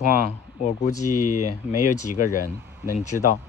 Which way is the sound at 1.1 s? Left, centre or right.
Left.